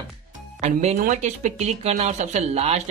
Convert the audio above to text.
और manual test पे click करना और सबसे लास्ट।